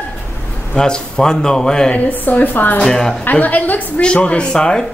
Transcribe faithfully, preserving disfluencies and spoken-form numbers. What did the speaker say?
That's fun though, eh? It is so fun. Yeah. I lo- it looks really Show this side.